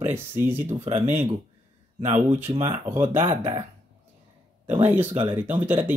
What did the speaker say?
Precise do Flamengo na última rodada. Então é isso, galera. Então Vitória tem